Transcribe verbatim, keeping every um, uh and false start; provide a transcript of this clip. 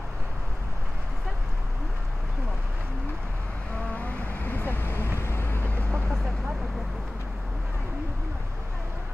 пятьдесят? Кило. А, пятьдесят кило. Сколько? пятьдесят два, тогда.